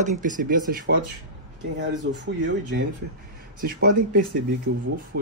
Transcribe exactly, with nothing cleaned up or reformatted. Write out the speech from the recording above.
Podem perceber essas fotos, quem realizou fui eu e Jennifer. Vocês podem perceber que eu vou